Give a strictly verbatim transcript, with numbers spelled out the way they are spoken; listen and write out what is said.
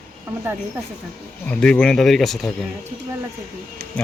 আমার দাদির কাছে থাকি। দুই বোনের দাদির কাছে থাকেন? হ্যাঁ, ছোটবেলা থেকে।